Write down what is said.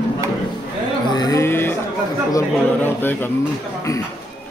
Hei hi Pu Lalhmuh Ralte kan.